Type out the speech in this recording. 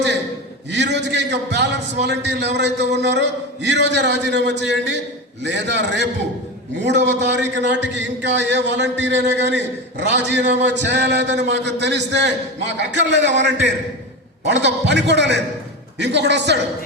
ఈ రోజుకే ఇంకా బ్యాలెన్స్ వాలంటీర్లు ఎవరైతే ఉన్నారో ఈ రోజే రాజీనామా చేయండి. లేదా రేపు 3వ తారీఖు నాటికి ఇంకా ఏ వాలంటీర్ అయినా కానీ రాజీనామా చేయలేదని మాకు తెలిస్తే మాకు అక్కర్లేదా వాలంటీర్, వాళ్ళతో పని కూడా లేదు. ఇంకొకటి వస్తాడు.